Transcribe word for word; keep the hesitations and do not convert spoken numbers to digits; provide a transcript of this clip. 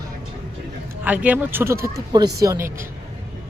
আগে আমরা ছোট থাকতে পড়েছি অনেক।